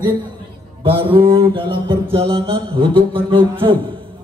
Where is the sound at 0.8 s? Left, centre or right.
Centre.